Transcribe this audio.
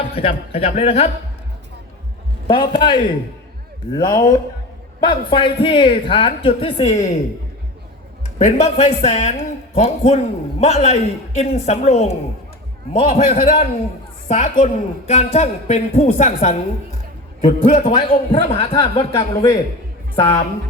ขยับขยับเลยนะครับ ต่อไป เรา บั้งไฟที่ฐานจุดที่ 4 เป็นบั้งไฟแสนของคุณมะไลอินสำโรง มอบให้ทางด้านสากลการช่างเป็นผู้สร้างสรรค์ จุดเพื่อถวายองค์พระมหาธาตุวัดกลางระเวศ3